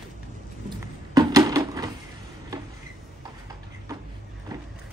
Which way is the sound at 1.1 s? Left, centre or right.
Centre.